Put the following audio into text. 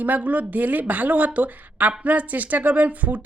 কিমাগুলো ঢেলে ভালো হতো। আপনারা চেষ্টা করবেন ফুড।